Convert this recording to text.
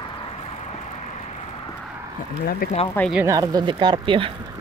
Malapit na ako kay Leonardo DiCaprio.